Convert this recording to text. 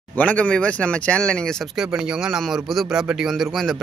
வணக்கம் வியூவர்ஸ், நம்ம சேனலை நீங்கள் சப்ஸ்கிரைப் பண்ணிக்கோங்க. நம்ம ஒரு புது ப்ராப்பர்ட்டி வந்திருக்கோம். இந்த